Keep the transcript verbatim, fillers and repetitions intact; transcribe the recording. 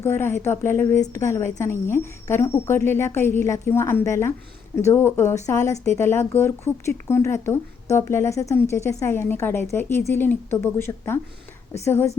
गर आहे तो आपल्याला वेस्ट घालवायचा नाही आहे, कारण उकडलेल्या कैरीला किंवा आंब्याला जो साल असते त्याला गर खूप चिटकून राहतो, तो आपल्याला असं चमच्याच्या साहाय्याने काढायचा आहे. इझिली निघतो, बघू शकता, सहज.